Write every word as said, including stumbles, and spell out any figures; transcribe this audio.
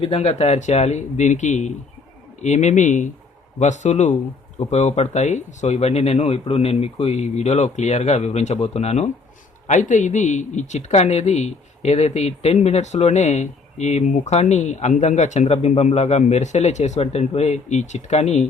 విధంగా తయారు చేయాలి, దీనికి ఏమేమి వస్తువులు ఉపయోగపడతాయి, సో ఇవన్నీ నేను ఇప్పుడు నేను మీకు ఈ వీడియోలో క్లియర్గా వివరించబోతున్నాను. అయితే ఇది ఈ చిట్కా అనేది ఏదైతే ఈ టెన్ మినిట్స్లోనే ఈ ముఖాన్ని అందంగా చంద్రబింబంలాగా మెరిసేలే చేసేటువంటి ఈ చిట్కాని.